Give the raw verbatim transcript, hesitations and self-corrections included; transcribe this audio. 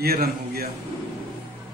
ये रन हो गया।